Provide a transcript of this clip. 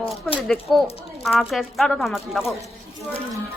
근데 내 거, 아, 그래서 따로 담아준다고?